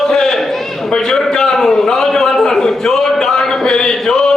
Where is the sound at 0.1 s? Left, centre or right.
Centre.